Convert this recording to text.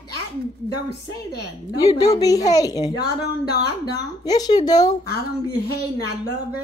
I don't say that. You do be hating. Y'all don't know. I don't. Yes, you do. I don't be hating. I love